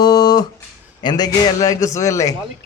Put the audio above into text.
എന്തൊക്കെയാ, എല്ലാവർക്കും സുഖല്ലേ?